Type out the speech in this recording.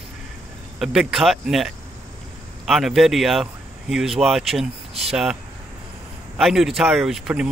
A big cut in it on a video he was watching, so I knew the tire was pretty